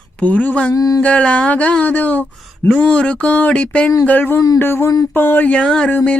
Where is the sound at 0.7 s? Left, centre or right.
Left.